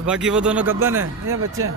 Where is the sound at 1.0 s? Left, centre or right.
Right.